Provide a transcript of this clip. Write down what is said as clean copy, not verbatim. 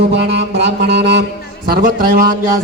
రూపాణాం బ్రాహ్మణానాం సర్వత్రైవాన్యా.